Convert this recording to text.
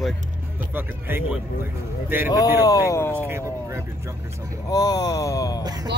Like the fucking penguin, like Danny DeVito penguin just came up and grabbed your junk or something. Oh.